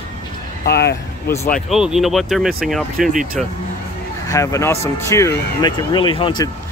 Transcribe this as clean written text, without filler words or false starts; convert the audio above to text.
I was like, oh, you know what? They're missing an opportunity to have an awesome queue, make it really haunted.